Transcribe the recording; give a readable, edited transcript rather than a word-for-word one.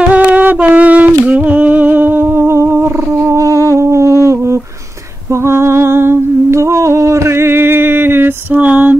Bandoro, Bandori.